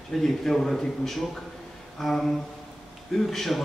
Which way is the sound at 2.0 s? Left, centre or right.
Centre.